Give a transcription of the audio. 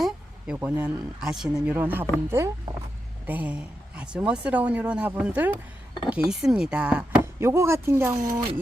요거는 아시는 요런 화분들, 네, 아주 멋스러운 요런 화분들 이렇게 있습니다. 요거 같은 경우.